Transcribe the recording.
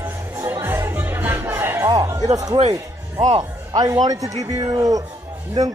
Ah, it was great. Ah, I wanted to give you.